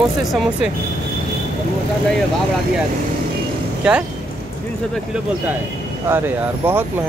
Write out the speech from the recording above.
समोसे समोसे। समोसा नहीं है, भाव बढ़ा दिया है। क्या है? 300 रुपये किलो बोलता है। अरे यार बहुत महंगा।